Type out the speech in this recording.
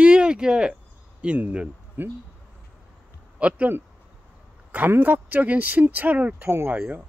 우리에게 있는 어떤 감각적인 신체를 통하여.